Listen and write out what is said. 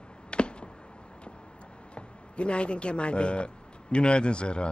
Günaydın Kemal Bey. Günaydın Zehra.